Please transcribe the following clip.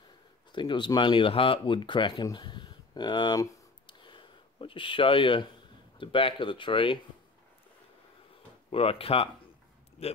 I think it was mainly the heartwood cracking. I'll just show you the back of the tree where I cut. That